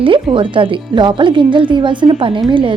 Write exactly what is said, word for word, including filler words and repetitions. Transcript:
ఊరుతుంది. లోపల గింజలు తీయవలసిన పనేమీ లేదు.